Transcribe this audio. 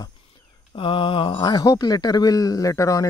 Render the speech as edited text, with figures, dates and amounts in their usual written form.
I hope later on.